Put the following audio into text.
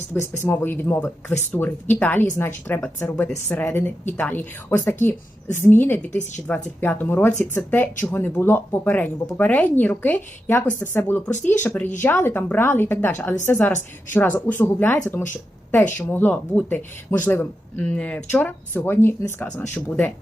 Без письмової відмови квестури в Італії, значить, треба це робити зсередини Італії. Ось такі зміни в 2025 році — це те, чого не було попередньо. Бо попередні роки якось це все було простіше, переїжджали, там брали і так далі. Але все зараз щоразу усугубляється, тому що те, що могло бути можливим вчора, сьогодні не сказано, що буде.